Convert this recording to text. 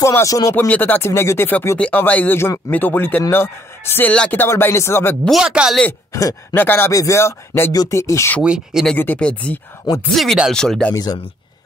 Enfòmasyon nou, premye tantativ nèg yo te fè pou yo te anvayi rejyon metwopolitèn nan, se la ki ta pral bay nesans avèk Bwa Kale nan Kanapevè, nèg yo te echwe e nèg yo te pèdi yon dividal sòlda mezanmi.